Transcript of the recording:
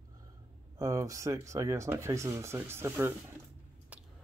of 6, I guess, not cases of 6, separate.